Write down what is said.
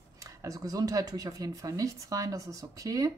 Also Gesundheit tue ich auf jeden Fall nichts rein, das ist okay.